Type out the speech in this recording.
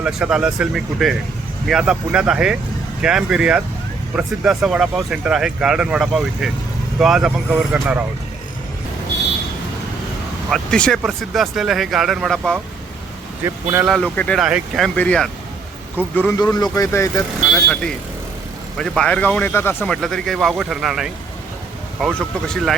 लक्षात आलं असेल मी कुठे आहे. मी आता पुण्यात आहे, कॅम्प एरियात. प्रसिद्ध असं वडापाव सेंटर आहे गार्डन वडापाव इथे, तो आज आपण कव्हर करणार आहोत. अतिशय प्रसिद्ध असलेलं हे गार्डन वडापाव, जे पुण्याला लोकेटेड आहे कॅम्प एरियात. खूप दुरून दुरून लोक इथं येतात खाण्यासाठी, म्हणजे बाहेर गावून येतात असं म्हटलं तरी काही वावगं ठरणार नाही. पाहू शकतो कशी लाईन.